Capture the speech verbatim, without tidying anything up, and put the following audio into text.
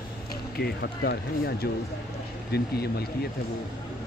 के हकदार हैं या जो जिनकी ये मलकियत है वो।